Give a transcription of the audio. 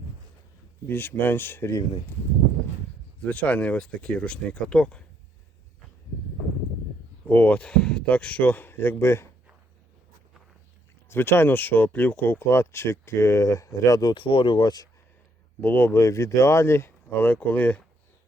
Більш-менш рівний. Звичайний ось такий ручний каток. От. Так що, якби, звичайно, що плівкоукладчик, грядоутворювач було би в ідеалі, але коли